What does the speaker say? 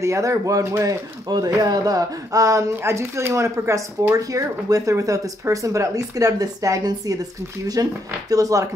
The other, one way or the other. I do feel you want to progress forward here with or without this person, but at least get out of this stagnancy, of this confusion. I feel there's a lot of